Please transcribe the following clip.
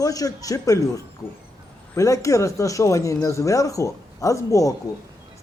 Чи пелюстку. Пиляки розташовані не зверху, а збоку.